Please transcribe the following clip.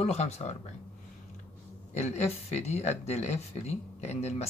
كله 45. ال F دي قد ال F دي لأن.